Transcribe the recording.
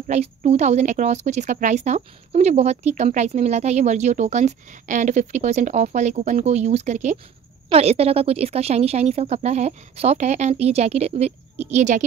Price 2000 across कुछ इसका price था, तो मुझे बहुत ही कम प्राइस में मिला था ये वर्जियो tokens and 50% of वाले कूपन को यूज़ करके। और इस तरह का कुछ इसका शाइनी शाइनी सा कपड़ा है, सॉफ्ट है। एंड ये जैकेट।